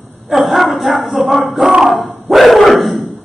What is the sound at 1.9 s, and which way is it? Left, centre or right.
Dog, centre.